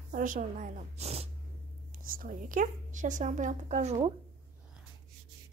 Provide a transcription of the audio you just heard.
Уже на этом столике. Сейчас я вам ее покажу.